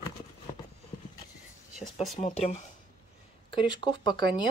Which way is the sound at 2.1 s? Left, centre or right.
Left.